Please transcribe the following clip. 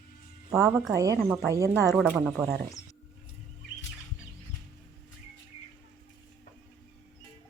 பாவக்காயை நம்ம பையன்தான் அறுவடை பண்ண போகிறாரு.